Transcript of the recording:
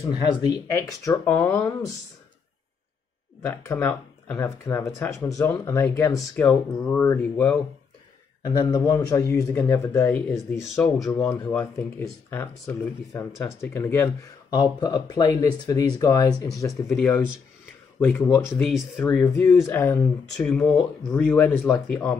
This one has the extra arms that come out and can have attachments on, and they again scale really well. And then the one which I used again the other day is the soldier one, who I think is absolutely fantastic. And again, I'll put a playlist for these guys in suggested videos where you can watch these three reviews and two more. Ryuen is like the arm.